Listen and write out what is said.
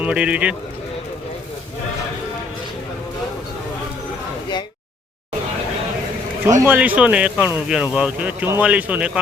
મળી રહ્યું છે. 4491 રૂપિયાનો ભાવ છે. 4491.